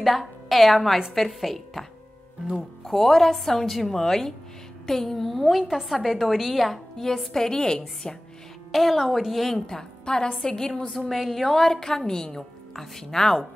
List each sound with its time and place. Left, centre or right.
0.0 s a woman's voice: centre
8.7 s a woman's voice: centre
9.7 s a woman's voice: centre
11.1 s a woman's voice: centre